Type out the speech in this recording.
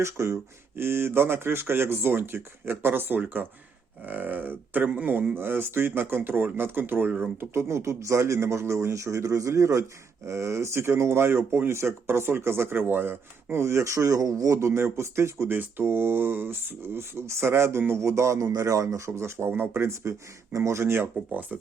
Кришкою, і дана кришка як зонтик, як парасолька, ну, стоїть над контролером. Тобто, ну, тут взагалі неможливо нічого гідроізолювати, стільки, ну, вона його повністю як парасолька закриває. Ну, якщо його в воду не опустить кудись, то всередину вода, ну, нереально, щоб зайшла. Вона, в принципі, не може ніяк попасти.